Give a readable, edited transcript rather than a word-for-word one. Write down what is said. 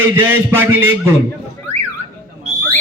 जयेश पाटील 1 गुण.